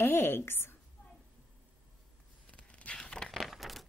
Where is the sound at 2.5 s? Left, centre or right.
Left.